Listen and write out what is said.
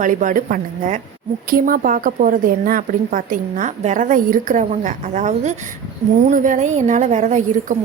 வழிபாடு பண்ணுங்கள். முக்கியமாக பார்க்க போகிறது என்ன அப்படின்னு பார்த்தீங்கன்னா, விரதம் இருக்கிறவங்க, அதாவது 3 வேளையும் என்னால் விரதம் இருக்க